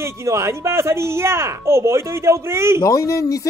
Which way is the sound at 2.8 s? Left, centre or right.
Left.